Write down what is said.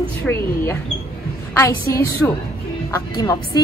Tree. 爱心树, 아낌없이.